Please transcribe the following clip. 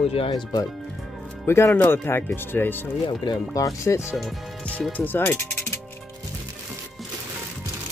Apologize, but we got another package today, so yeah, we're gonna unbox it, so let's see what's inside.